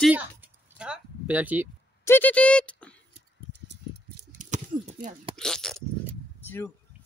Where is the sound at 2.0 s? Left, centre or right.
Centre.